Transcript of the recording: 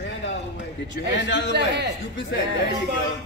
Get your hand out of the way. Scoop his head. There you go.